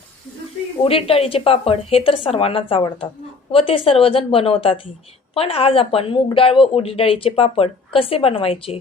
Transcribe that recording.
उडीद डाळीचे पापड हे तर सर्वांनाच आवडतात व ते सर्वजण बनवतातही. पण आज आपण मूग डाळ व उडीद डाळीचे पापड कसे बनवायचे?